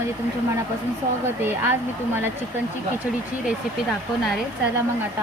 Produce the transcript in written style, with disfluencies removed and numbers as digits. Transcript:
तुमच्या मनापासून स्वागत आहे. आज मी तुम्हाला चिकनची खिचडीची रेसिपी दाखवणार आहे. चला मग आता.